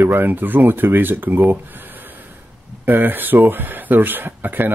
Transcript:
Round. There's only two ways it can go. So there's a kind